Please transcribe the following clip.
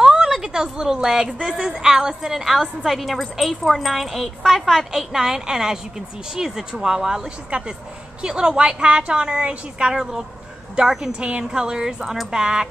Oh, look at those little legs. This is Allison, and Allison's ID number is A4985589, and as you can see, she is a Chihuahua. Look, she's got this cute little white patch on her, and she's got her little dark and tan colors on her back.